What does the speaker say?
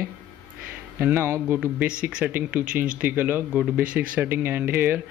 And now go to basic setting to change the color. Go to basic setting and here.